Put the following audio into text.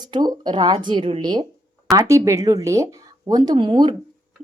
ಅಷ್ಟು ರಾಜೀರುಳ್ಳಿ, ನಾಟಿ ಬೆಳ್ಳುಳ್ಳಿ, ಒಂದು 3.